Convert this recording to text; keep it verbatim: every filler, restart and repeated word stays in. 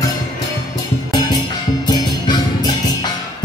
(no speech)